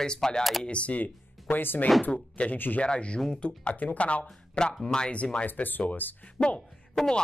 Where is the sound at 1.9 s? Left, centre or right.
Centre.